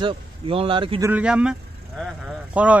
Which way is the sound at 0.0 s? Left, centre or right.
Right.